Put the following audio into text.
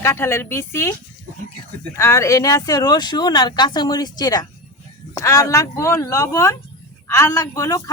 কাঁঠালের বিচি, আর এনে আছে রসুন আর কাঁচামরিচ চেরা, আর লাগবো লবণ, আর লাগবো হলো।